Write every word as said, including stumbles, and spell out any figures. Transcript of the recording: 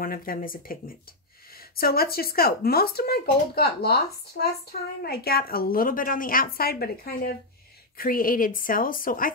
One of them is a pigment. So let's just go. Most of my gold got lost last time. I got a little bit on the outside, but it kind of created cells. So I